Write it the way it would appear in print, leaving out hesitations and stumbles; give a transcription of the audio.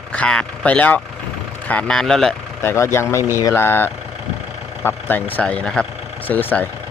ขาดไปแล้ว ขาดนานแล้วแหละ แต่ก็ยังไม่มีเวลา ปรับแต่งใส่นะครับ ซื้อใส่